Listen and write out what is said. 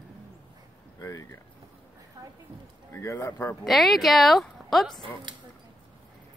There you go. You got that purple. There you go. Oops. Oh.